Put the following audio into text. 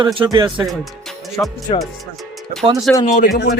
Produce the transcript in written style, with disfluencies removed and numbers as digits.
ছবি আছে, সবকিছু আছে। 50 টাকা নোট।